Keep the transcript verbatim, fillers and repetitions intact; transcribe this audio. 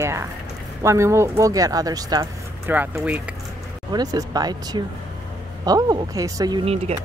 Yeah. Well, I mean, we'll, we'll get other stuff throughout the week. What is this? Buy two? Oh, okay. So you need to get